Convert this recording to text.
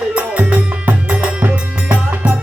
অলি।